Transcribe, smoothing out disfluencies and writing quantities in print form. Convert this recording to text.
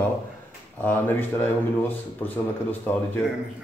A nevíš teda jeho minulost, proč se tam takhle dostal? Ne.